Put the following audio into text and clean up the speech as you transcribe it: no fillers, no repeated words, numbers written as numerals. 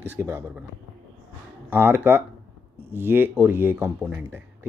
किसके बराबर बना, आर का ये और ये कंपोनेंट है, ठीक।